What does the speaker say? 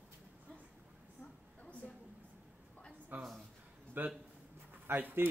But I think.